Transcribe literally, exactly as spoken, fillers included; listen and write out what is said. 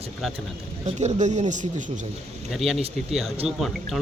પ્રાર્થના કરીએ. અત્યારે દરિયાની સ્થિતિ શું છે? દરિયાની સ્થિતિ હજુ પણ ત્રણ.